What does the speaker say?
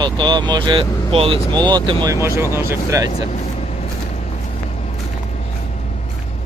То може поле змолотимо і може воно вже втреться.